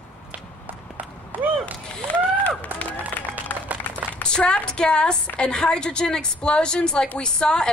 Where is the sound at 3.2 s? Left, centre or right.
Left.